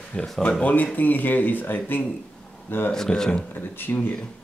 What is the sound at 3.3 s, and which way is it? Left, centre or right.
Speech, left.